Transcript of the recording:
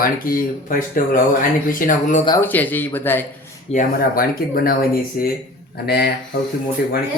ભાણકી first, હવે આની પછીના વ્લોગ આવશે છે એ બધા એ અમારા ભાણકી જ બનાવવાની છે અને સૌથી મોટી ભાણકી.